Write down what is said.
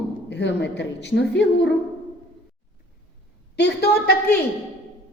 Геометричну фігуру. Ти хто такий?